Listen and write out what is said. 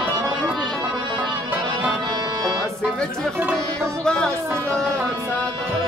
هسې نه چې خولې وباسي لږ.